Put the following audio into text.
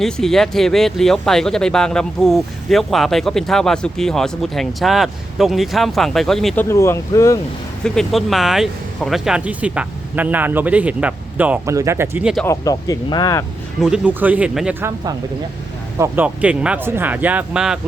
นี้สี่แยกเทเวศเลี้ยวไปก็จะไปบางลำพูเลี้ยวขวาไปก็เป็นท่าวาสุกีหอสมุดแห่งชาติ ตรงนี้ข้ามฝั่งไปก็จะมีต้นรวงผึ้งซึ่งเป็นต้นไม้ของรัชกาลที่10อ่ะนานๆเราไม่ได้เห็นแบบดอกมันเลยนะแต่ที่เนี่ยจะออกดอกเก่งมากหนูเคยเห็นไหมเนี่ยข้ามฝั่งไปตรงเนี้ยออกดอกเก่งมากซึ่งหายากมาก